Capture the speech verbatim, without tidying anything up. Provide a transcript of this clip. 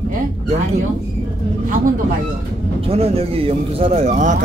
예? 영주. 아니요. 강원도 가요. 저는 여기 영주 살아요. 아.